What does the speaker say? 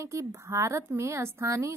कि भारत में स्थानीय।